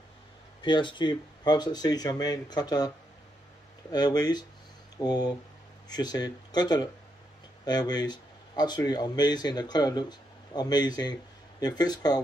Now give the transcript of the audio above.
PSG, Paris Saint-Germain, Qatar Airways, or should say Qatar Airways. Absolutely amazing. The color looks amazing. It fits quite